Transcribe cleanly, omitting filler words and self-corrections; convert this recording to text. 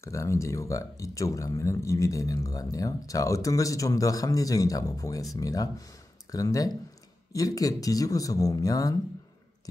그 다음에 이제 요가 이쪽으로 하면은 입이 되는 것 같네요. 자, 어떤 것이 좀 더 합리적인지 한번 보겠습니다. 그런데 이렇게 뒤집어서 보면